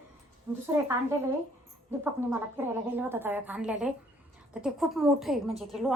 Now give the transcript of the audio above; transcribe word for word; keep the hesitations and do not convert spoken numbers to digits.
दुसरं एक आणलेलं आहे, दीपकने मला फिरायला गेलं होतं तेव्हा एक आणलेलं आहे. तर ते खूप मोठं आहे, म्हणजे ते लो.